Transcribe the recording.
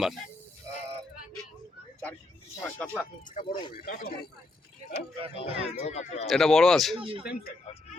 এটা বড় আছে।